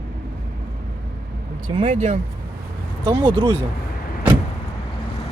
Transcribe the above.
Мультимедіа. Тому, друзі,